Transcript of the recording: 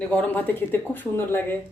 গরম ভাতে খেতে খুব সুন্দর লাগে।